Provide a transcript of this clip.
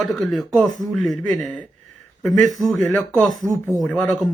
တကလုာ်ကီၢ်သူလ့ၤတဘ့ၣ်န့ၣ် ပမ့ၢ်သူက့ၤလၢကီၢ်သူပူၤန့ၣ် ဘၣ်ဒီးက